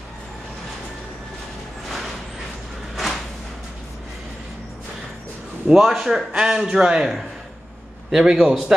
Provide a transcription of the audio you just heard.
Washer and dryer. There we go.